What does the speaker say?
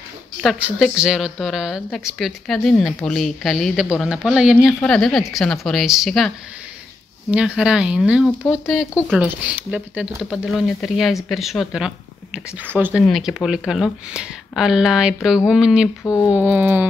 Εντάξει, δεν ξέρω τώρα, εντάξει, ποιοτικά δεν είναι πολύ καλή, δεν μπορώ να πω, αλλά για μια φορά δεν θα την ξαναφορέσει σιγά. Μια χαρά είναι, οπότε κούκλος. Βλέπετε εδώ το παντελόνι ταιριάζει περισσότερο. Εντάξει, το φως δεν είναι και πολύ καλό, αλλά η προηγούμενη που